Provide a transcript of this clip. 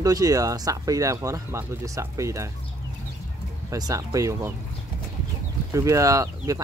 ដូចជាសាក់2ដែរបងប្អូនណាបាទដូចជាសាក់2ដែរហើយសាក់2បងប្អូនគឺវា។